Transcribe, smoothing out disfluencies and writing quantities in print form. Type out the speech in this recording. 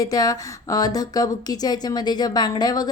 त्या धक्काबुक्कीच्या ह्याच्यामध्ये ज्या बांगड्या वगैरे.